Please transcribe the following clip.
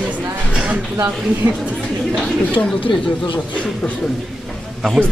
Не знаю, он куда приедет. Там до третьего этажа, шутка, что ли? А мы